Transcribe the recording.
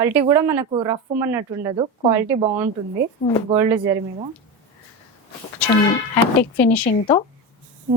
Quality కూడా మనకు rough అన్నట్టు ఉండదు, క్వాలిటీ బాగుంటుంది గోల్డ్ జరీ మీద. కొంచెం యాంటిక్ ఫినిషింగ్తో.